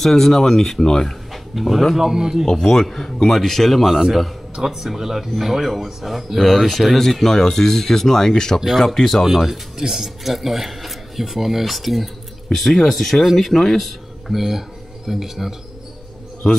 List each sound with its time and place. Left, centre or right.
0.0 s speech: centre
1.3 s dog: centre
2.0 s speech: centre
2.4 s speech: centre
3.8 s speech: centre
9.2 s speech: centre
10.2 s speech: centre